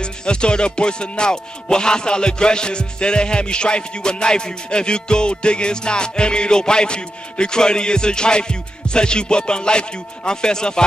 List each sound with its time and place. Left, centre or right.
0.0 s music: left